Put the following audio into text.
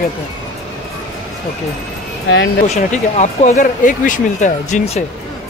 कहते हैं। Okay, and question है, ठीक है, आपको अगर एक विश मिलता है जिन से।